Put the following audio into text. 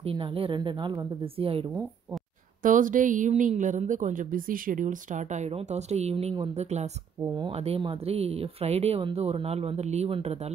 அப்படின்னாலே 2 நாள் வந்து பிஸி ஆகிடுவோம். தேர்ஸ்டே ஈவினிங்லேருந்து கொஞ்சம் busy schedule start ஆகிடும். தேர்ஸ்டே ஈவினிங் வந்து கிளாஸ்க்கு போவோம். அதே மாதிரி ஃப்ரைடே வந்து ஒரு நாள் வந்து லீவுன்றதால.